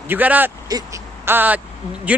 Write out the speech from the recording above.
You gotta, you.